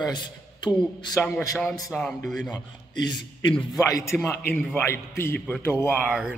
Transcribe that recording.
Verse 2 song weh Sean Storm do, yuh know, is invite him a invite people to war, yuh